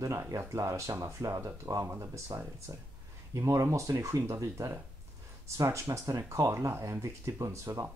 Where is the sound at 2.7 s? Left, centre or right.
Right.